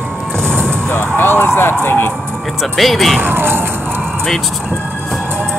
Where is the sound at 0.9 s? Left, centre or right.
Left.